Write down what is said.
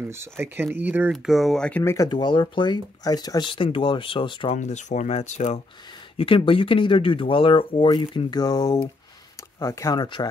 I can either go, I can make a Dweller play. I just think Dweller is so strong in this format, so you can, but you can either do Dweller or you can go Counter Trap.